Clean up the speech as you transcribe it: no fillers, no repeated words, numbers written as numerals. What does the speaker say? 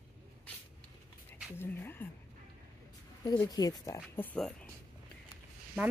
Texas and Drive. Look at the kids stuff. Let's look. Mom.